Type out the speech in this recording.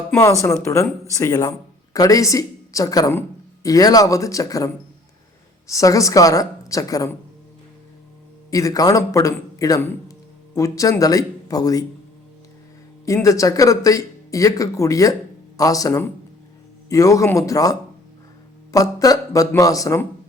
பத்மாசனத்துடன் செய்யலாம். கடைசி சக்கரம் ஏழாவது சக்கரம் சகஸ்கார சக்கரம். இது காணப்படும் இடம் உச்சந்தலை பகுதி. இந்த சக்கரத்தை இயக்கக்கூடிய ஆசனம் யோகமுத்ரா, பத்த பத்மாசனம்.